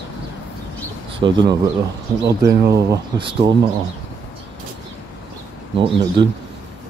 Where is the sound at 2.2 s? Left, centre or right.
Right.